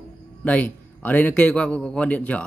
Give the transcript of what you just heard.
Đây, ở đây nó kê qua con điện trở.